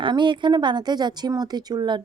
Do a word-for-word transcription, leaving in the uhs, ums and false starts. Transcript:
আমি এখানে বানাতে যাচ্ছি মতিচুর লাড্ডু।